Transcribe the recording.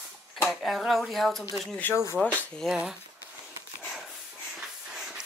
Kijk, en Ro die houdt hem dus nu zo vast. Ja.